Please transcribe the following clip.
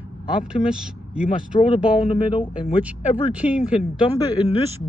Optimus, you must throw the ball in the middle, and whichever team can dump it in this